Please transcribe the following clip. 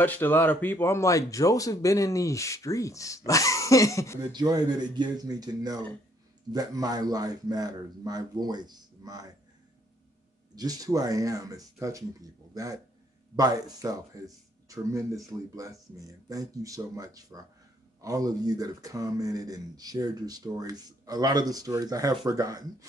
Touched a lot of people. I'm like, Joseph been in these streets. The joy that it gives me to know that my life matters, my voice, my just who I am is touching people. That by itself has tremendously blessed me. And thank you so much for all of you that have commented and shared your stories. A lot of the stories I have forgotten.